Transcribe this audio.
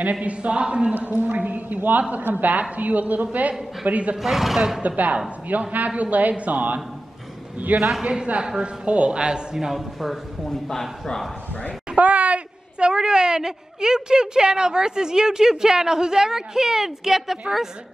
And if you sock him in the corner, he wants to come back to you a little bit, but he's afraid of the balance. If you don't have your legs on, you're not getting to that first pole as, you know, the first 25 tries, right? All right, so we're doing YouTube channel versus YouTube channel. Whoever kids get the first.